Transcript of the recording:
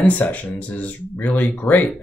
Sessions is really great.